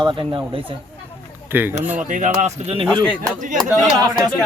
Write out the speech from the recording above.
দাদা টেন্ডা উঠাইছে। ঠিক আছে। ধন্যবাদ। এই দাদা আজকের জন্য হিরো।